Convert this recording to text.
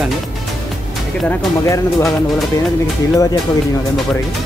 එක තැනකම මග ඇරෙන්න නැතුව ගහගන්න. ඔයාලට පේනවද මේකේ සිල්ල ගතියක් වගේ තියෙනවා දැන් බම්පර් එකේ.